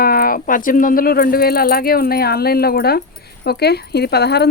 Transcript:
1800, 2000 అలాగే ఉన్నాయి ఆన్లైన్లో కూడా. ఓకే, ఇది 16.